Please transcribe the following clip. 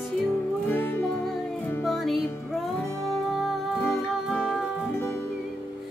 You were my bonny bride.